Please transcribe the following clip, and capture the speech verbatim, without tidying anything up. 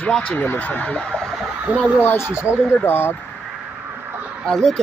Watching him or something. Then I realize she's holding her dog. I look